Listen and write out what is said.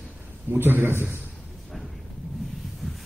Muchas gracias.